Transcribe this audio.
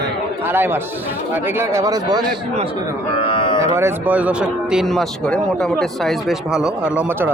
2.5 মাস। আর এগুলোর এভারেজ বয়স? এভারেজ বয়স দর্শক 3 মাস করে। মোটামুটি সাইজ বেশ ভালো আর লম্বা চড়া।